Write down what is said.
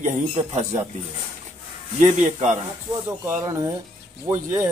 यहीं पे फंस जाती है, ये भी एक कारण है। पांचवा जो कारण है वो ये।